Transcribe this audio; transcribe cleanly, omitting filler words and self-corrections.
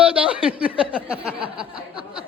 Down.